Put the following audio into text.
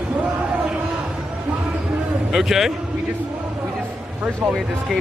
Okay. We just first of all, we had to escape.